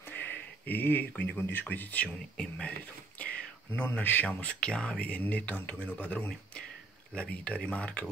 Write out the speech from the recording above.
E quindi con disquisizioni in merito. Non nasciamo schiavi e né tantomeno padroni. La vita rimarca.